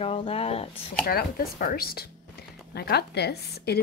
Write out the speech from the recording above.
All that. We'll start out with this first. And I got this. It